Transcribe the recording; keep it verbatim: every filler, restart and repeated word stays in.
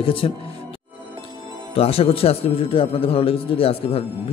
দেখেছেন। তো আশা করছি আজকের ভিডিওটি আপনাদের ভালো লেগেছে। যদি আজকে।